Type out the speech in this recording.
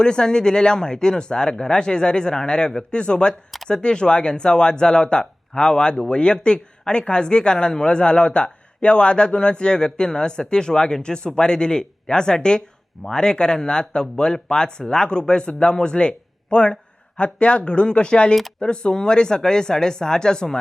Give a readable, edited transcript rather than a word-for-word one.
पोलिसांनी दिलेल्या माहितीनुसार घराशेजारीच राहणाऱ्या व्यक्तीसोबत सतीश वाघ यांचा वाद झाला होता. हा वाद वैयक्तिक आणि खाजगी कारणांमुळे झाला होता. या वादातूनच या व्यक्तीनं सतीश वाघ यांची सुपारी दिली. त्यासाठी मारेकऱ्यांना तब्बल 5 लाख रुपये सुद्धा मोजले. पण हत्या घडून कशी आली? तर सोमवारी सकाळी 6:30च्या सुमारास.